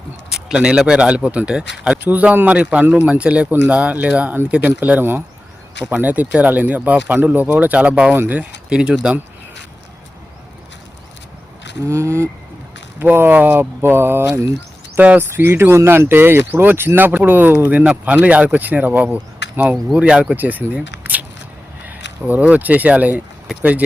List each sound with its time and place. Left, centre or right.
0.3 s speech: centre
2.0 s speech: right
11.9 s speech: right
13.0 s speech: right
14.9 s speech: right
20.3 s speech: right
21.8 s speech: right